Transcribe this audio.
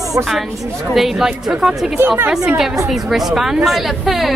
And they like took our tickets off us and gave us these wristbands.